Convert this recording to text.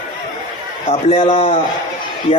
आपल्याला या.